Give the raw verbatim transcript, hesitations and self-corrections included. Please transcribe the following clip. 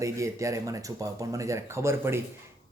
દઈ દે ત્યારે મને છુપાવે, પણ મને જ્યારે ખબર પડી.